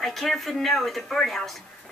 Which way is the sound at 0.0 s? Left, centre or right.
Centre.